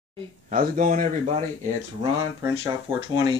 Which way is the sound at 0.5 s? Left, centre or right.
Right.